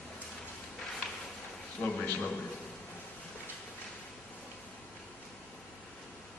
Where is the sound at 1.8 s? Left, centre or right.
Centre.